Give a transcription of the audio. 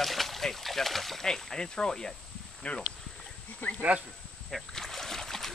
Hey, Jasper. Hey, I didn't throw it yet. Noodles. Jasper. Here.